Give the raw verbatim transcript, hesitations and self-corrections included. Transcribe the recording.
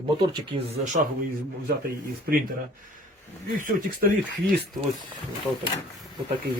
Моторчик із шаговий, взятий із принтера. І все, текстоліт, хвіст, ось отак, отакий.